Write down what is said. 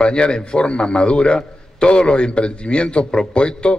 Acompañar en forma madura todos los emprendimientos propuestos.